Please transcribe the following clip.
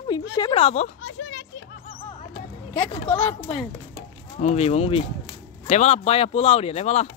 O bicho é brabo, ó. Quer que eu coloco, Baiano? Vamos ver, vamos ver. Leva lá, baia pro Laura, leva lá.